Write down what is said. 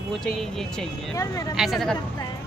वो चाहिए, ये चाहिए, ऐसा ऐसा।